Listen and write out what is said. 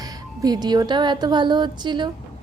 ভিডিওটাও এত ভালো হচ্ছিল।